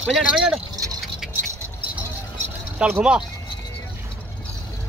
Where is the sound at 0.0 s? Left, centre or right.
Centre.